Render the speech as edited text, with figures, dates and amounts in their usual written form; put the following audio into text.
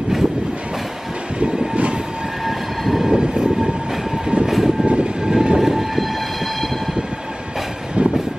(no speech)